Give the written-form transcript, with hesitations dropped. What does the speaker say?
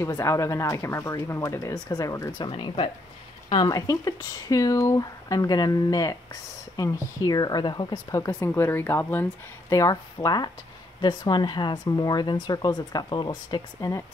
Was out of, and now I can't remember even what it is because I ordered so many. But I think the two I'm gonna mix in here are the Hocus Pocus and Glittery Goblins. They are flat. This one has more than circles. It's got the little sticks in it.